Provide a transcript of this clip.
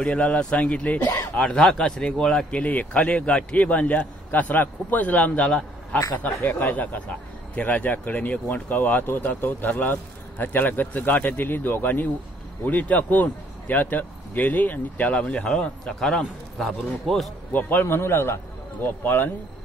वडिलाला सांगितले. 8-10 कासरे गोळा केले, एखादे गाठी बांधल्या. कासरा खूपच लांब झाला, हा कसा फेकायचा कसा? ते राजाकडे एक वंटका वाहत होता, तो धरला, हा त्याला गच्च गाठ दिली. दोघांनी उडी टाकून त्यात गेली आणि त्याला म्हणले, ह सखाराम घाबरू नकोस, गोपाळ म्हणू लागला. गोपाळाने.